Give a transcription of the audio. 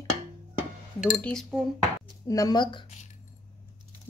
2 teaspoon, नमक।